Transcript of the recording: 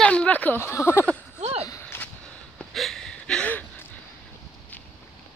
Rebecca. Look.